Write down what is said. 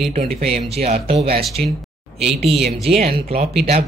325 mg, atorvastatin 80 mg and Clopitab